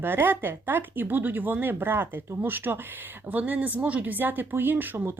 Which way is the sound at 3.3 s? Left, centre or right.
Right.